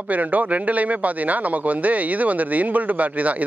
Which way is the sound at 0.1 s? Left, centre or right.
Right.